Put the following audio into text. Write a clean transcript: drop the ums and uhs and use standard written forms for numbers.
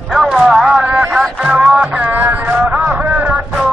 يلا عليك التواكل يا غافر.